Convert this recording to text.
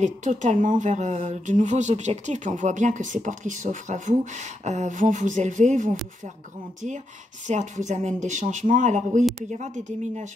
Totalement vers de nouveaux objectifs. Puis on voit bien que ces portes qui s'offrent à vous vont vous élever, vont vous faire grandir. Certes, vous amènent des changements. Alors oui, il peut y avoir des déménagements.